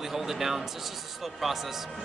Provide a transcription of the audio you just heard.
Hold it down. So it's just a slow process.